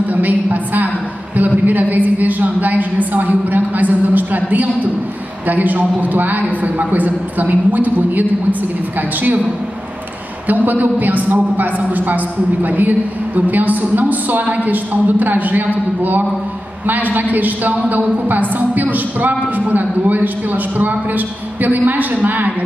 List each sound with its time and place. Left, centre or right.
0.1 s a sound: right
1.3 s a woman's voice: right
10.5 s a woman's voice: right